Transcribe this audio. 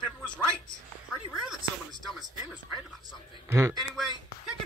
Pimper was right. Pretty rare that someone as dumb as him is right about something. Anyway,